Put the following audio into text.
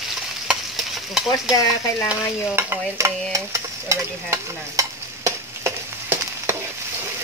Of course, kailangan yung oil is already hot na.